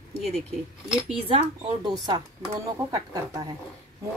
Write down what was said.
ये देखिए, ये पिज़्ज़ा और डोसा दोनों को कट करता है।